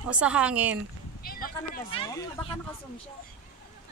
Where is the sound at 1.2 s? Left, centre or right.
Left.